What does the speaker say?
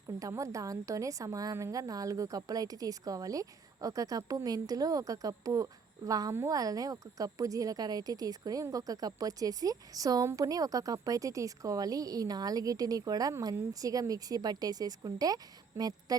తీసుకుంటామో దాంతోనే సమానంగా 4 కప్పులు అయితే తీసుకోవాలి. ఒక కప్పు మెంతులు, ఒక కప్పు వాము, అలానే ఒక కప్పు జీలకర్ర అయితే తీసుకుని ఇంకొక కప్పు వచ్చేసి సోంపుని ఒక కప్పు అయితే తీసుకోవాలి. ఈ నాలుగిటిని కూడా మంచిగా మిక్సీ పట్టేసేసుకుంటే మెత్తటి.